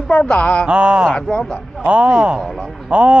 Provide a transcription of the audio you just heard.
包的散装的。哦。最好了。哦。